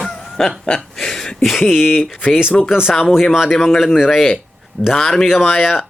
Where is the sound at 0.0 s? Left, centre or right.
Centre.